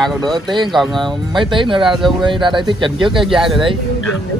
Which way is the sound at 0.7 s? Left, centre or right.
Centre.